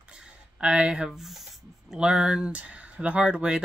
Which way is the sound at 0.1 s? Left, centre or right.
Centre.